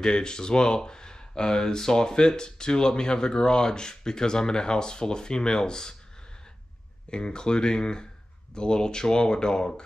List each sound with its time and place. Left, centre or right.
0.0 s speech: centre
7.1 s speech: left